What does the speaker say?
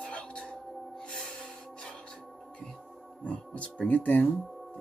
Throat. Throat. Okay, now let's bring it down.